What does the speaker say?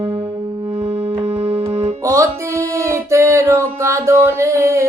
অতীতের কাঁদনে।